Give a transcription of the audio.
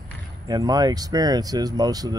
And my experience is most of the